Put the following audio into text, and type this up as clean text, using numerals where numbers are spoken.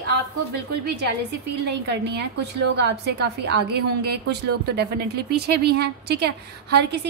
आपको बिल्कुल भी जेलेसी फील नहीं करनी है। कुछ लोग आपसे काफ़ी आगे होंगे, कुछ लोग तो डेफिनेटली पीछे भी हैं, ठीक है। हर किसी